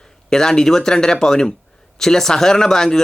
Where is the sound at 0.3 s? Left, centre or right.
Centre.